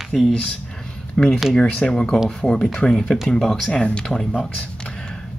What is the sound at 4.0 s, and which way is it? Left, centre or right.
Speech, centre.